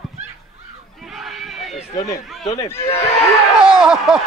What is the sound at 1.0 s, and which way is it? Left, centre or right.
Run, centre.